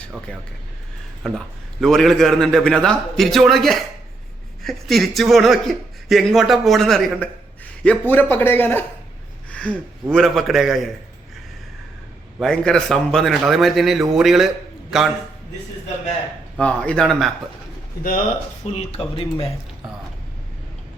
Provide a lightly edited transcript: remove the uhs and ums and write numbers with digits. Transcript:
Okay okay, കണ്ടോ, ലോറികൾ കയറുന്നുണ്ട്. പിന്നെ അതാ തിരിച്ചു പോണോക്കിയേ, തിരിച്ചു പോണോക്കിയേ, എങ്ങോട്ടാ പോണെന്ന് അറിയണ്ടേ. ഏ പൂര പക്കടേക്കാനാ, പൂര പക്കടേക്കായ. ഭയങ്കര സംഭവം തന്നെ കേട്ടോ. അതേമാതിരി തന്നെ ലോറികൾ This is the map. ആ, ഇതാണ് മാപ്പ്. The full covering map. ആ.